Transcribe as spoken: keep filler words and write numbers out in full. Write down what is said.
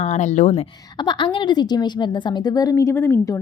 ആണല്ലോ എന്ന്. അപ്പോൾ അങ്ങനെ ഒരു സിറ്റുവേഷൻ വരുന്ന സമയത്ത് വെറും ഇരുപത് മിനിറ്റ് കൊണ്ട്.